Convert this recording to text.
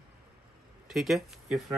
ठीक है। ये फ्रंट।